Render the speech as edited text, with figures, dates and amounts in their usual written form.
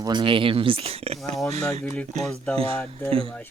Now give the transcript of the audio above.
Bunu elimizle. Onda glikoz da vardır.